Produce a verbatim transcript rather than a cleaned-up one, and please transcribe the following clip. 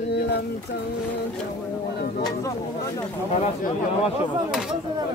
Yavaş yavaş.